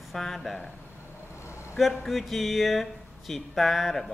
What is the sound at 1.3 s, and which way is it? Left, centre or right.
Vehicle, left.